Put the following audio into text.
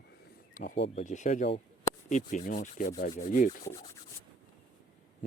A chłop będzie siedział i pieniążki będzie liczył.